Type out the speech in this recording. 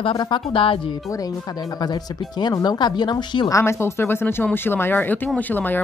Levar pra faculdade. Porém, o caderno, apesar de ser pequeno, não cabia na mochila. Ah, mas Postor, você não tinha uma mochila maior? Eu tenho uma mochila maior,